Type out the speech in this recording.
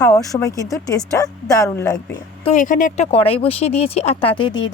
খাওয়ার সময় কিন্তু টেস্টটা দারুণ লাগবে। তো এখানে একটা কড়াই বসিয়ে দিয়েছি আর তাতে দিয়ে